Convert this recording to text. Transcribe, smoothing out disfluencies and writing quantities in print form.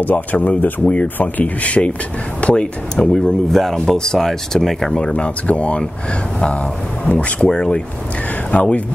Off to remove this weird funky shaped plate, and we remove that on both sides to make our motor mounts go on more squarely. We've